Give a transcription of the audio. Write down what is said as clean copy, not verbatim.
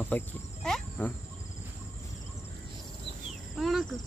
ഓഫാക്കി. ആ. ഓണാക്ക്.